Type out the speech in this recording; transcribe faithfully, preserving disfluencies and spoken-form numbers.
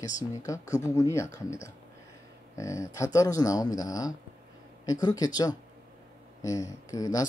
있겠습니까? 그 부분이 약합니다. 예, 다 떨어져 나옵니다. 예, 그렇겠죠. 예, 그